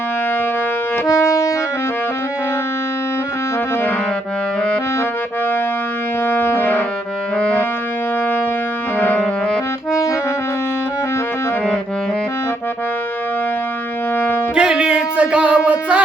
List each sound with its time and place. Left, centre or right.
6.2 s music: left
7.3 s music: left
9.0 s music: left
14.5 s music: centre